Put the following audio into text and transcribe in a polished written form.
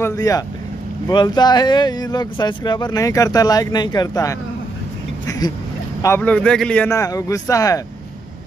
बोल दिया, बोलता है ये लोग सब्सक्राइबर नहीं करता, लाइक नहीं करता है। आप लोग देख लिए ना, वो गुस्सा है।